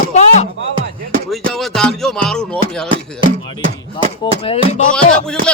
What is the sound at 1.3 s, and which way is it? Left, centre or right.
Speech, centre.